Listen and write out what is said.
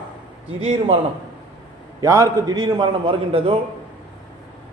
திடீர் மரணம். யாருக்கு திடீர் மரணம் வருகின்றதோ.